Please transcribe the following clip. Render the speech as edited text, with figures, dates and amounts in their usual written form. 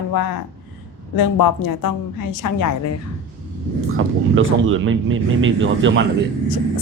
ว่า เรื่องบ๊อบเนี่ยต้องให้ช่างใหญ่เลยค่ะ ครับผมแล้วทรงอื่นไม่มีความเชื่อมั่นเหรอพี่?